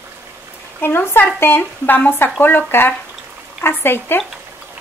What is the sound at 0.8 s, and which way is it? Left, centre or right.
Speech, left.